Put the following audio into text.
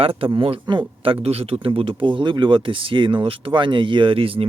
Карта може, ну, так дуже тут не буду поглиблюватись, є і налаштування, є різні.